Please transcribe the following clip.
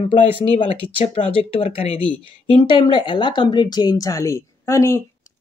ఎంప్లాయీస్ని వాళ్ళకి ఇచ్చే ప్రాజెక్ట్ వర్క్ అనేది ఇన్ టైంలో ఎలా కంప్లీట్ చేయించాలి అని.